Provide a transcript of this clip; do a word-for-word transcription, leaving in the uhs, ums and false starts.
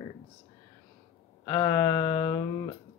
Um,